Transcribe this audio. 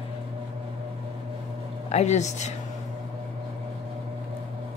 I just...